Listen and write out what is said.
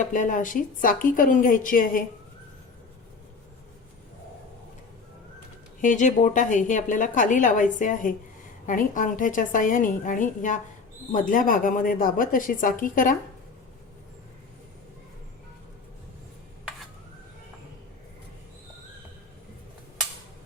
आपल्याला अशी चाकी करून घ्यायची आहे. हे जे बोट आहे हे आपल्याला खाली लावायचे आहे आणि अंगठ्याच्या साहाय्याने आणि या मधल्या भागामध्ये दाबत अशी चाकी करा.